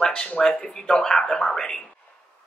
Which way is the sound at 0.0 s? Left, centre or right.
Left.